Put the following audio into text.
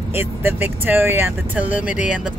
It's the Victoria and the Telumide and the